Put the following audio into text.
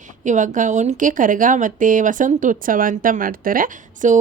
ಇವಾಗ ಒನಕೆ ಕರಗ ಮತ್ತು ವಸಂತೋತ್ಸವ ಅಂತ ಮಾಡ್ತಾರೆ. ಸೊ.